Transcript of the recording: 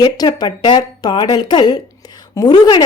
இயற்றப்பட்ட பாடல்கள் முருகன.